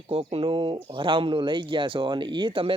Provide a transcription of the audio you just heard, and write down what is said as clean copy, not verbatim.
કોકનું હરામનું લઈ ગયા છો અને એ તમે.